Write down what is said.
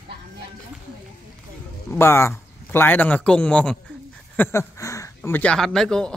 បាទផ្លែដល់អាគង់ហ្មងម្ចាស់អត់នៅក៏។